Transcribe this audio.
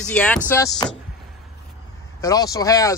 Easy access. It also has